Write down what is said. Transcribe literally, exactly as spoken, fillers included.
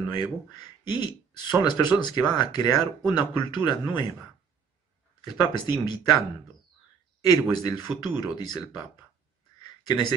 Nuevo y son las personas que van a crear una cultura nueva. El Papa está invitando, héroes del futuro, dice el Papa, que necesitan.